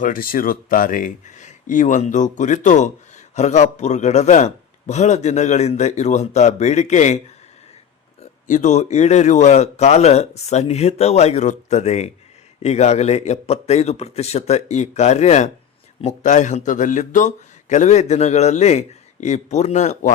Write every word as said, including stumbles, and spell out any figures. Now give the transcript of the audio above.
ಹೊರಡಿಸಿರುತ್ತಾರೆ. ಈ ಒಂದು ಕುರಿತು ಹರಗಾಪುರಗಡದ ಬಹಳ ದಿನಗಳಿಂದ ಇರುವಂಥ ಬೇಡಿಕೆ ಇದು ಈಡೇರುವ ಕಾಲ ಸನ್ನಿಹಿತವಾಗಿರುತ್ತದೆ. ಈಗಾಗಲೇ ಎಪ್ಪತ್ತೈದು ಪ್ರತಿಶತ ಈ ಕಾರ್ಯ ಮುಕ್ತಾಯ ಹಂತದಲ್ಲಿದ್ದು, ಕೆಲವೇ ದಿನಗಳಲ್ಲಿ ಈ ಪೂರ್ಣ.